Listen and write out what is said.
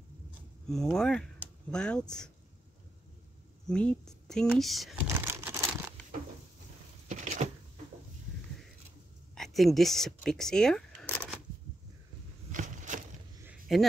More wild meat thingies. I think this is a pig's ear. And